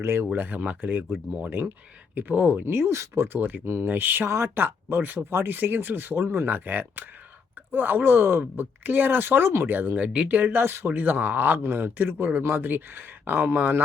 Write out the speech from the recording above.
உலக மக்களே, good morning. இப்போது நியூஸ் பொறுத்த வரைக்குங்க, ஷார்ட்டாக ஒரு 40 செகண்ட்ஸில் சொல்லணுன்னாக்க அவ்வளோ கிளியராக சொல்ல முடியாதுங்க. டீட்டெயில்டாக சொல்லி தான் ஆகணும். திருக்குறள் மாதிரி. ஆமாம்.